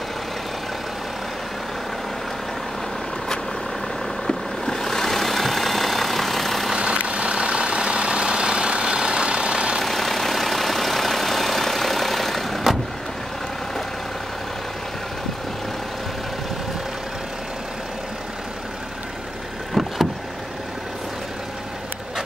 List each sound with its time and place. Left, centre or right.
4.3 s vehicle: centre
7.0 s vehicle: right
9.8 s vehicle: centre
19.7 s vehicle: centre